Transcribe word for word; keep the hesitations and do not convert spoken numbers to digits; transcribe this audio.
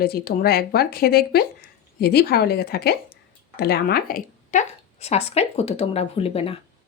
তোমরা একবার খেয়ে দেখবে, যদি ভালো লেগে থাকে তাহলে আমার একটা সাবস্ক্রাইব করতে তোমরা ভুলবে না।